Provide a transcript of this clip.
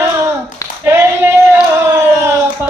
पहले आला।